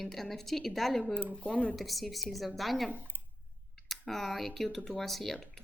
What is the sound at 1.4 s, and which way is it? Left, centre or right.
Speech, left.